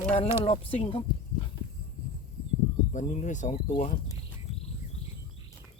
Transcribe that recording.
งานแล้วรอบซิ่งครับ วันนี้ด้วยสองตัวครับ